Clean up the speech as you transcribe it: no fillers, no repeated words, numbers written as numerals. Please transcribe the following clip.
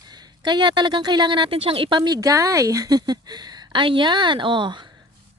Kaya talagang kailangan natin siyang ipamigay. Ayan, oh.